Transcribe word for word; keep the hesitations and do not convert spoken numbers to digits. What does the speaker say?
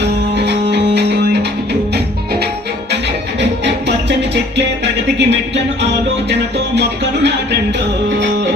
పచ్చని చెట్లే ప్రగతికి మెట్లను ఆలోచనతో మొక్కలు నాటండో.